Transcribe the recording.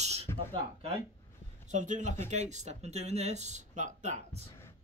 Like that, okay? So I'm doing like a gate step. I'm doing this like that.